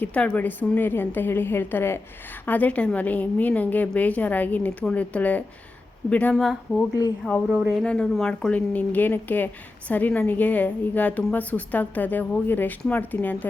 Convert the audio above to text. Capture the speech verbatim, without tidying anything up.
ಕಿತ್ತಾಡಬೇಡಿ, ಸುಮ್ಮನೆ ಇರಿ ಅಂತ ಹೇಳಿ ಹೇಳ್ತಾರೆ. ಅದೇ ಟೈಮಲ್ಲಿ ಮೀನಂಗೆ ಬೇಜಾರಾಗಿ ನಿಂತ್ಕೊಂಡಿರ್ತಾಳೆ. ಬಿಡಮ್ಮ, ಹೋಗಲಿ, ಅವ್ರವ್ರು ಏನಾದ್ರು ಮಾಡ್ಕೊಳ್ಳಿ, ನಿನಗೇನಕ್ಕೆ? ಸರಿ, ನನಗೆ ಈಗ ತುಂಬ ಸುಸ್ತಾಗ್ತಾಯಿದೆ, ಹೋಗಿ ರೆಸ್ಟ್ ಮಾಡ್ತೀನಿ ಅಂತ.